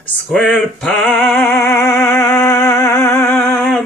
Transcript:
SquarePants.